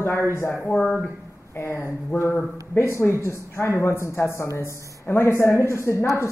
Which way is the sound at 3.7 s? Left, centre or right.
Left.